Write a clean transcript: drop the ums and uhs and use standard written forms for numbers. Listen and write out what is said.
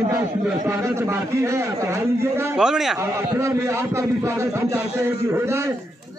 स्वागत बाकी है, आप करा लीजिएगा। बहुत बढ़िया। और अपना भी आपका भी स्वागत हम चाहते हैं कि हो जाए।